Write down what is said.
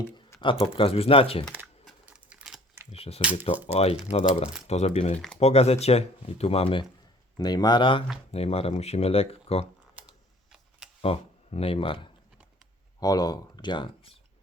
A Top Class już znacie. Jeszcze sobie to, oj, no dobra, to zrobimy po gazecie. I tu mamy Neymara. Neymara musimy lekko, o, Neymar. Holo Giants.